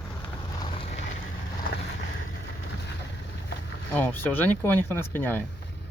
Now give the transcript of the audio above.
О, все, вже нікого ніхто не спиняє.